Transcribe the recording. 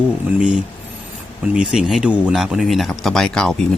มันมีสิ่งให้ดูนะเพื่อนพี่นะครับตะไบเก่าพี่มัน